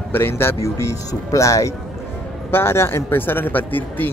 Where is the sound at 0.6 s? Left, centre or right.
Left.